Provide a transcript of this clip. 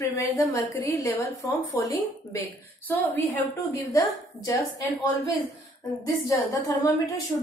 Prevent the mercury level from falling back. So we have to give the jugs, and always this jug, the thermometer should